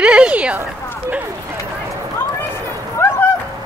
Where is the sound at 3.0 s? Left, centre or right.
Left.